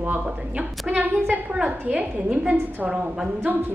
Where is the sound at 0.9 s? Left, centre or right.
Right.